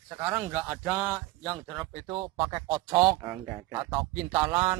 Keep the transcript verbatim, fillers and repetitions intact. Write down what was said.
Sekarang nggak ada yang derep itu pakai kocok Oh, enggak ada. Atau kintalan.